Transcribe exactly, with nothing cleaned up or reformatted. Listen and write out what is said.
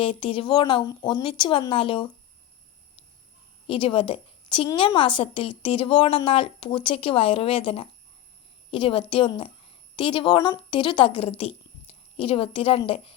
തിരുവോണവും ഒന്നിച്ചു വന്നാലോ? ഇരുപത്. ചിങ്ങമാസത്തിൽ തിരുവോണനാൾ പൂച്ചയ്ക്ക് വയറുവേദന. ഇരുപത്തിയൊന്ന്. തിരുവോണം തിരുതകൃതി. ഇരുപത്തിരണ്ട്.